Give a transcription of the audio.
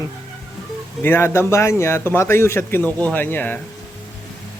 Dinadambahan niya, tumatayo siya at kinukuha niya.